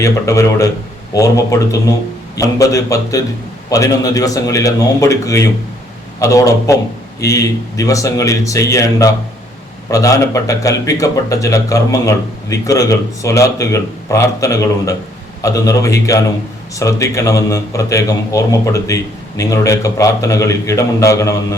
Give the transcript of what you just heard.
പ്രിയപ്പെട്ടവരോട് ഓർമ്മപ്പെടുത്തുന്നു. 9, 10, 11 ദിവസങ്ങളിലെ നോമ്പെടുക്കുകയും അതോടൊപ്പം ഈ ദിവസങ്ങളിൽ ചെയ്യേണ്ട പ്രധാനപ്പെട്ട കൽപ്പിക്കപ്പെട്ട ചില കർമ്മങ്ങൾ, ദിക്റുകൾ, സ്വലാത്തുകൾ, പ്രാർത്ഥനകളുണ്ട്. അത് നിർവഹിക്കാനും ശ്രദ്ധിക്കണമെന്ന് പ്രത്യേകം ഓർമ്മപ്പെടുത്തി നിങ്ങളുടെയൊക്കെ പ്രാർത്ഥനകളിൽ ഇടമുണ്ടാകണമെന്ന്.